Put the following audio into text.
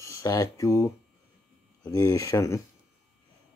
Saturation.